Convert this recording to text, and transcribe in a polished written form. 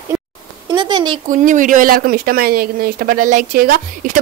ഇന്നത്തെ എന്റെ ഈ കുഞ്ഞു വീഡിയോ എല്ലാവർക്കും ഇഷ്ടമായി. ഇഷ്ടപ്പെട്ടാൽ ലൈക്ക് ചെയ്യുക.